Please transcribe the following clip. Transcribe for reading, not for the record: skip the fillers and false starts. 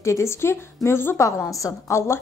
Dediniz ki, mövzu bağlansın. Allah.